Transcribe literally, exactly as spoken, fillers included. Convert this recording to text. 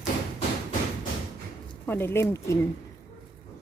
พอได้เล่มกิน